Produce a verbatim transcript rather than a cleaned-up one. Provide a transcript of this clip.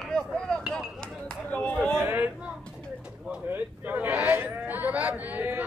Go on. Go back.